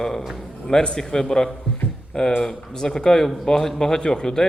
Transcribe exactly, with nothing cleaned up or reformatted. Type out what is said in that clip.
мерських виборах. Е, Закликаю бага- багатьох людей.